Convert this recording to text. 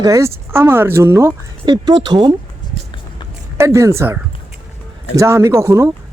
guys, আমার জন্য এই প্রথম অ্যাডভেঞ্চার, যা আমি কখনো